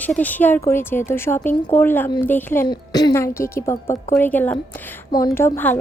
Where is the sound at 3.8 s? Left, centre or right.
Left.